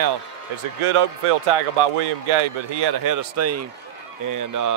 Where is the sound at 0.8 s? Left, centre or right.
Right.